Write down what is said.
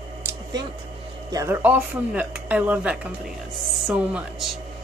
I think, yeah, they're all from Nook. I love that company so much.